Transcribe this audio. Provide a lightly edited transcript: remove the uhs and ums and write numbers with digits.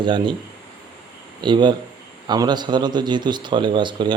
জানি। এবার আমরা সাধারণত যেহেতু স্থলে বাস করি।